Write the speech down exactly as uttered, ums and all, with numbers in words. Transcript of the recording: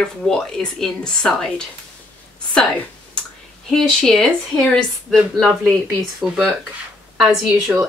Of what is inside. So here she is. Here is the lovely, beautiful book. As usual,